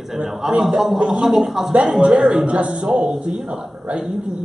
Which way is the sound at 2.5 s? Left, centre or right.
Right.